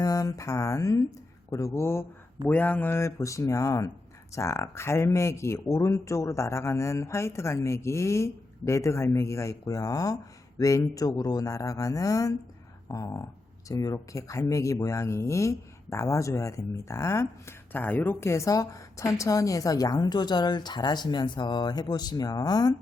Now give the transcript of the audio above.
반, 그리고 모양을 보시면 자, 갈매기 오른쪽으로 날아가는 화이트 갈매기, 레드 갈매기가 있고요. 왼쪽으로 날아가는 지금 이렇게 갈매기 모양이 나와줘야 됩니다. 자, 이렇게 해서 천천히 해서 양 조절을 잘 하시면서 해보시면.